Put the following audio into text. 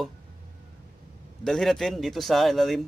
Dalhin natin dito sa ilalim.